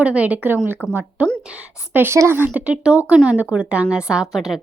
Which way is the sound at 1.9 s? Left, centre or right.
Right.